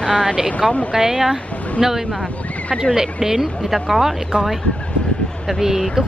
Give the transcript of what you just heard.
Để có một cái nơi mà khách du lịch đến người ta có để coi. Tại vì cái